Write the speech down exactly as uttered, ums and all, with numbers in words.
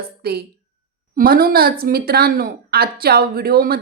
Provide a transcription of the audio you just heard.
असते. म्हणूनच मित्रांनो, आजच्या व्हिडिओमध्ये.